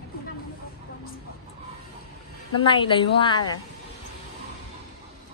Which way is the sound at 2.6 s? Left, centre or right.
Centre.